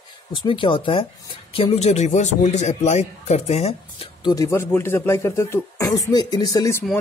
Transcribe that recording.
उसमें क्या होता है कि हम लोग जब reverse voltage apply करते हैं तो रिवर्स वोल्टेज apply करते हैं तो उसमें इनिशियली स्मॉल।